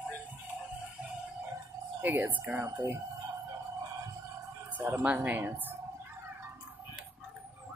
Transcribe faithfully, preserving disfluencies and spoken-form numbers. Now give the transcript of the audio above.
He gets grumpy. It's out of my hands.